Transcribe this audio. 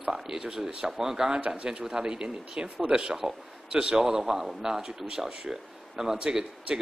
法，也就是小朋友刚刚展现出他的一点点天赋的时候，这时候的话，我们让他去读小学，那么这个。